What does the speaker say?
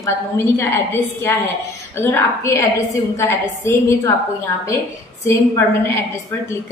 बाद नॉमिनी का एड्रेस क्या है, अगर आपके एड्रेस से उनका एड्रेस सेम है तो आपको यहाँ पे same permanent address पर क्लिक।